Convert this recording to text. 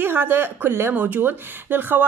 هذا كله موجود للخواص.